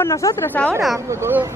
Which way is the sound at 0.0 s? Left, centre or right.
Left.